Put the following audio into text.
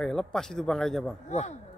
Lepas itu bang kayaknya bang. Wah.